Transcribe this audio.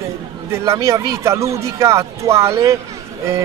Della mia vita ludica attuale.